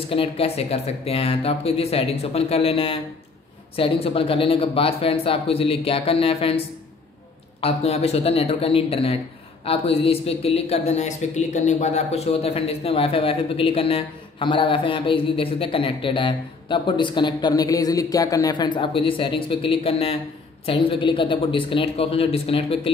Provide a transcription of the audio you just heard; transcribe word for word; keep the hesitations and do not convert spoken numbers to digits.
Disconnect कैसे कर सकते हैं। तो आपको easily settings open कर लेना है। सेटिंग्स ओपन कर लेने के बाद फ्रेंड्स आपको इजीली क्या करना है फ्रेंड्स, आपको यहाँ पे शो होता है network and internet, आपको इजीली इस पर क्लिक कर देना है। इस पर क्लिक करने के बाद आपको शो होता है फ्रेंड इसमें वाईफाई, वाईफाई पे क्लिक करना है। हमारा वाईफाई यहाँ पे इजीली देख सकते हैं कनेक्टेड है। तो आपको डिस्कनेक्ट करने के लिए इजीली क्या करना है फ्रेंड्स, आपको इजीली सेटिंग्स पे क्लिक करना है। सेटिंग्स पे क्लिक करते हैं आपको डिस्कनेक्ट का ऑप्शन है, डिस्कनेक्ट पे क्लिक।